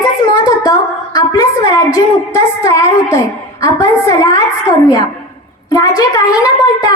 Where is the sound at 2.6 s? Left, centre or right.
Centre.